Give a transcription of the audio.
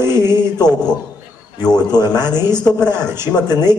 I toliko. Joj, to je mene isto preveč. Imate.